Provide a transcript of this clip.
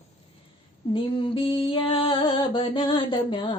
ನಿಂಬಿಯ ಬನದ.